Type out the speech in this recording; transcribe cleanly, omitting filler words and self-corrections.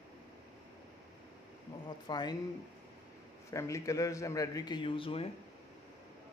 बहुत fine family colours embroidery के use हुए हैं।